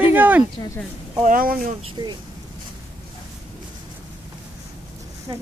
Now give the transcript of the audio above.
Where are you going? Oh, I don't want to go on the street.